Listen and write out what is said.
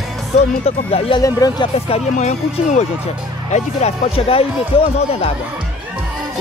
Todo mundo tá convidado. E lembrando que a pescaria amanhã continua, gente. É de graça, pode chegar e meter o anzol dentro d'água.